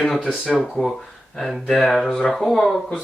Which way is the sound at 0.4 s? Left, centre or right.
Centre.